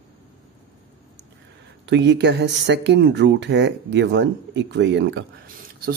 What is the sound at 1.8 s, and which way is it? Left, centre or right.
Speech, right.